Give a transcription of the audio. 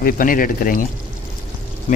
अभी पनीर ऐड करेंगे।